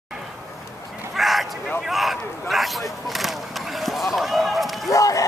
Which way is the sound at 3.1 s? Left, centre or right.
Centre.